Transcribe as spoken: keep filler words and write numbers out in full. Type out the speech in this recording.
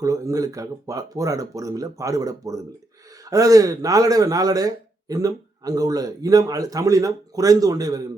எங்களுக்காக பா போராட போகிறதும் இல்லை, பாடுபட போகிறதும் இல்லை. அதாவது நாளடைவு நாளடைய இன்னும் அங்கே உள்ள இனம், தமிழ் இனம் குறைந்து கொண்டே வருகின்றது.